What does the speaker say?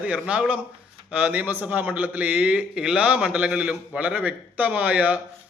എറണാകുളം നിയമസഭാ മണ്ഡലത്തിലെ എല്ലാ മണ്ഡലങ്ങളിലും വളരെ വ്യക്തമായ